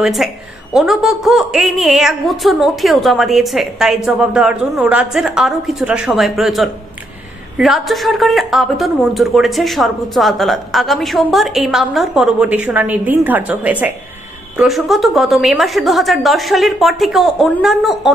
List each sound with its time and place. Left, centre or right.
0.0 s a woman's voice: centre